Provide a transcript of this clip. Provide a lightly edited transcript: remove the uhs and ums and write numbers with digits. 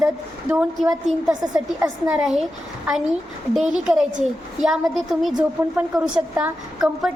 2 किंवा 3 तासासाठी असणार आहे आणि डेली करायचे. यामध्ये तुम्ही झोपून पण करू शकता, कम्फर्ट.